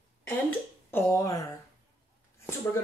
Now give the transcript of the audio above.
And R. That's what we're going